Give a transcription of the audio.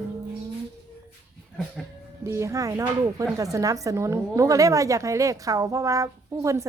ม ดีให้เนาะลูกเพิ่นก็สนับสนุนหนูก็เลยว่าอยากให้เลขเขาเพราะว่าผู้เพิ่นส